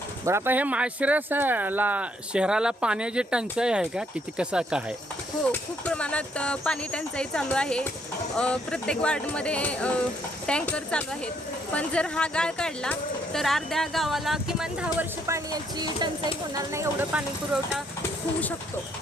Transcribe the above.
बरं, आता हे माळशिरस ला शहराला पाण्याची टंचाई आहे का? किती, कसा काय आहे? हो, खूप प्रमाणात पाणी टंचाई चालू आहे. प्रत्येक वार्डमध्ये टँकर चालू आहेत, पण जर हा गाळ काढला तर अर्ध्या गावाला किमान 10 वर्ष पाण्याची टंचाई होणार नाही, एवढं पाणी पुरवठा होऊ शकतो.